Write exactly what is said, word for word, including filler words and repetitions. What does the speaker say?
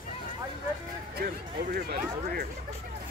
Are you ready? Jim, over here, buddy. Over here.